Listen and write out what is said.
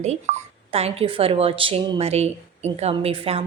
Thank you for watching. మరి ఇంకా మీ family.